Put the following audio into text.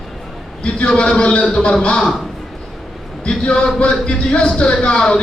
দ্বিতীয়বারে বললেন তোমার মা। দ্বিতীয় পরে তৃতীয় স্তরে কার?